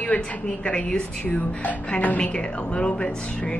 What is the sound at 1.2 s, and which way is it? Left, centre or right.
Speech, left.